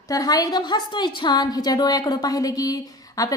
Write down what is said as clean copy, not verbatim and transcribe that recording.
तर हा एकदम हसतोय छान. ह्याच्या डोळ्याकडे पाहिलं की आपल्याला.